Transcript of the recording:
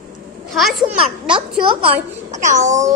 Thó xuống mặt đất trước rồi bắt đầu.